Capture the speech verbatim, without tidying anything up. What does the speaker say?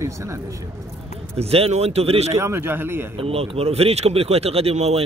سنة دشيت. زين، وأنتم فريجكم من أيام الجاهلية هي. الله أكبر. فريجكم بالكويت القديمة وين؟